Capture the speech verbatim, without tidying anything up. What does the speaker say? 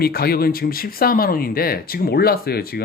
이 가격은 지금 십사만 원인데 지금 올랐어요. 지금.